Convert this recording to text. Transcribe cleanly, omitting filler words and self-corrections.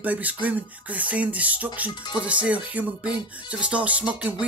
Baby screaming, 'cause they seen destruction for the see a human being. So they start smoking weed.